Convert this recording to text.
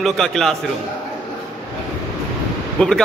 लोग का क्लासरूम।